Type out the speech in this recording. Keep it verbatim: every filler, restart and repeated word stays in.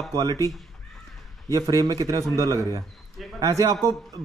Quality, ये frame में कितने सुंदर लग रहे हैं। ऐसे आपको।